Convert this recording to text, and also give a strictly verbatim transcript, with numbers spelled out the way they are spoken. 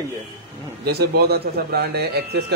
जैसे बहुत अच्छा सा ब्रांड है एक्सेस का।